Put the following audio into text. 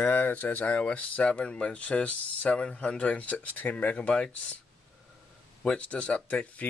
Yeah, it says iOS 7, which is 716 megabytes, which this update.